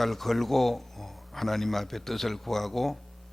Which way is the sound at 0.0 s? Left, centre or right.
Centre.